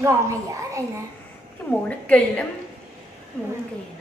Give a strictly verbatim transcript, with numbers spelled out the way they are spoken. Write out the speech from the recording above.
Ngon hay dở đây nè. Cái mùi nó kỳ lắm. Mùi nó kỳ.